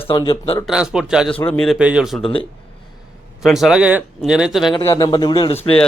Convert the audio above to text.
చేస్తామని చెప్తున్నారు. Transport charges కూడా మీరే పే చేయాల్సి ఉంటుంది ఫ్రెండ్స్. అలాగే నేనైతే వెంకట గారి నెంబర్ని వీడియో డిస్ప్లే.